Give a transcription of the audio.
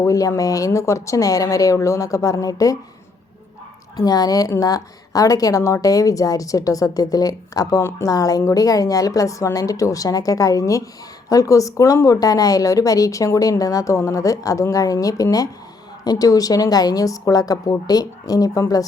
പോവില്ല അമ്മേ, ഇന്ന് കുറച്ച് നേരം വരെ ഉള്ളൂ എന്നൊക്കെ പറഞ്ഞിട്ട് ഞാൻ എന്നാൽ അവിടെ കിടന്നോട്ടേ വിചാരിച്ചിട്ടോ സത്യത്തിൽ. അപ്പം നാളെയും കൂടി കഴിഞ്ഞാൽ +1-ന്റെ ട്യൂഷനൊക്കെ കഴിഞ്ഞ് അവൾക്ക് സ്കൂളും പൂട്ടാനായല്ലോ, ഒരു പരീക്ഷയും കൂടി ഉണ്ടെന്നാണ് തോന്നണത്. അതും കഴിഞ്ഞ് പിന്നെ ട്യൂഷനും കഴിഞ്ഞ് സ്കൂളൊക്കെ പൂട്ടി ഇനിയിപ്പം പ്ലസ്.